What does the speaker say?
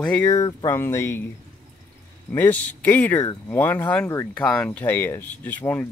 Here from the Miss Skeeter 100 contest. Just wanted